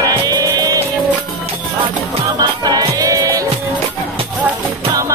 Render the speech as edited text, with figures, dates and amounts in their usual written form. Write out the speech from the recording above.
Bate palma pra ele. Bate palma.